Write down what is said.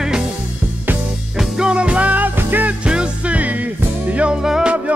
It's gonna last, can't you see? Your love, your